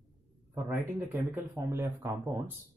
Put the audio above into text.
For writing the chemical formula of compounds,